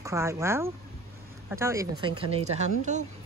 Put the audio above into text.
Quite well. I don't even think I need a handle.